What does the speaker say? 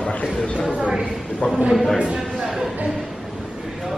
Maar ik pak 100.